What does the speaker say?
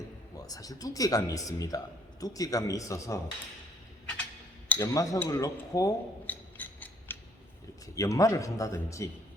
뭐 사실 두께감이 있습니다. 두께감이 있어서 연마석을 넣고 이렇게 연마를 한다든지.